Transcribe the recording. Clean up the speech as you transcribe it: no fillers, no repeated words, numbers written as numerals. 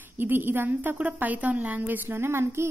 ఇదంతా కూడా పైథాన్ లాంగ్వేజ్లోనే మనకి.